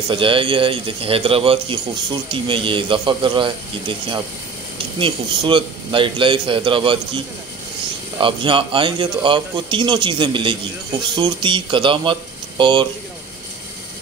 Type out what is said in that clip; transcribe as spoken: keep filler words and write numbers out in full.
सजाया गया है। ये देखें, हैदराबाद की खूबसूरती में ये इजाफा कर रहा है। ये देखें आप, कितनी खूबसूरत नाइट लाइफ है हैदराबाद की। आप यहाँ आएंगे तो आपको तीनों चीज़ें मिलेगी, खूबसूरती, कदामत और।